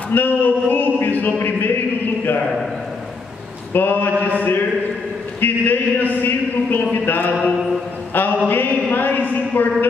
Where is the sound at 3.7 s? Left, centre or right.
Left.